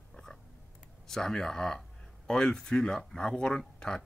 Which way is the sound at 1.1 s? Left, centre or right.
Centre.